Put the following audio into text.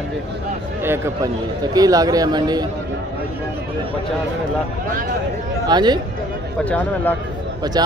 1.25। तो की लग रहा मंडी? 95 लाख। हाँ जी, 95 लाख।